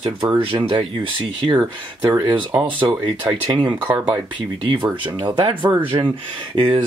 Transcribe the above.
Version that you see here, there is also a titanium carbide PVD version. Now that version is